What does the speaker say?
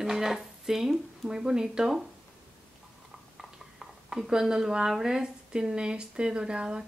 Mira así, muy bonito. Y cuando lo abres tiene este dorado.